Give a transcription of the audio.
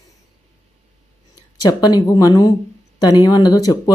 చెప్పనివ్వు మను, తనేమన్నదో చెప్పు.